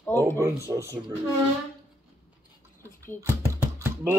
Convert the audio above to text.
Open sesame. He's puking.